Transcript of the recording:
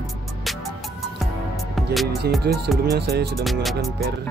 Jadi di sini tuh sebelumnya saya sudah menggunakan per.